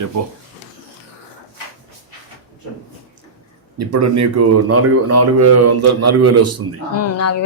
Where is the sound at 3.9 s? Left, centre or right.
Right.